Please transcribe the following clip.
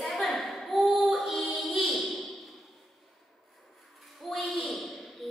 7. Who is he? Who is he?